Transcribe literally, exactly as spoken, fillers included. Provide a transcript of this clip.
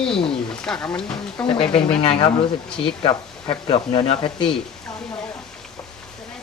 จากมันต้อง จะเป็นเป็นเป็นไงครับ รู้สึกชีสกับแพเกือบเนื้อเนื้อ patty